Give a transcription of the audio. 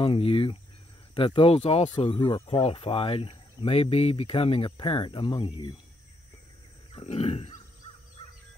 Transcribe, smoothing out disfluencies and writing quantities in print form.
Among you, that those also who are qualified may be becoming apparent among you.